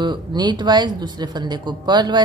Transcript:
NEET wise, दूसरे फंदे को पर्ल वाइज।